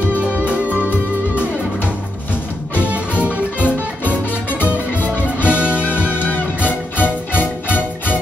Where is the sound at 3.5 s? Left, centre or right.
Left.